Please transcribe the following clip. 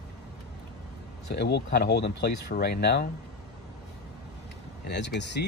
So it will kind of hold in place for right now. And as you can see,